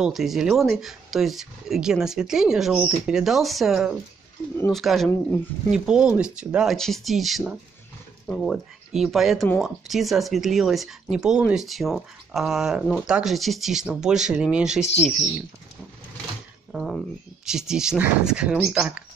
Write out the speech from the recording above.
Желтый, зеленый, то есть ген осветления желтый передался, ну, скажем, не полностью, да, а частично. Вот. И поэтому птица осветлилась не полностью, а, ну, также частично, в большей или меньшей степени. Частично, скажем так.